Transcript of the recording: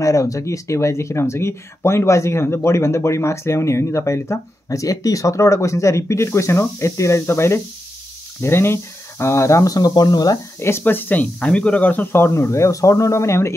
बनाएर हुन्छ कि स्टेप वाइज लेखेर हुन्छ कि पोइन्ट वाइज लेखेर हुन्छ, बढीभन्दा बढी मार्क्स ल्याउने हो नि तपाईँले त। भनेपछि यति 17वटा क्वेसन चाहिँ रिपिटेड क्वेसन हो, यतिलाई चाहिँ तपाईँले धेरै नै राम्रोसँग पढ्नु होला। यसपछि चाहिँ हामी कुरा गर्छौँ सर्ट नोट है। अब सर्ट नोटमा पनि हामीले।